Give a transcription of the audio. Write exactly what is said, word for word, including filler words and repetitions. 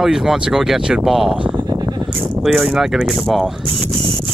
He wants to go get your ball. Leo, you're not gonna get the ball.